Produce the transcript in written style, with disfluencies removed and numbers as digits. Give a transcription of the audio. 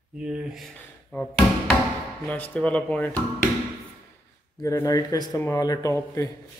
ये आपका नाश्ते वाला पॉइंट, ग्रेनाइट का इस्तेमाल है टॉप पे।